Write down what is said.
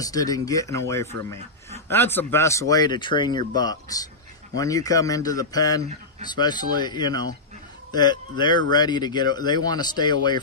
In getting away from me. That's the best way to train your bucks. When you come into the pen, especially, you know, that they're ready to get, they want to stay away.